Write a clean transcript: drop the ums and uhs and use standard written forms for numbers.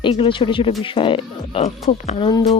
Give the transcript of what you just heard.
এগুলো ছোট ছোট বিষয় খুব আনন্দ।